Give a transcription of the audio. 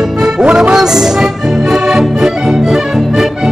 Una más.